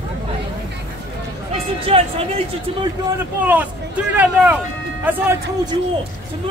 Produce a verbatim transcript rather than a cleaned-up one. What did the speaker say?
Listen, gents, I need you to move behind the bollards. Do that now, as I told you all. To move.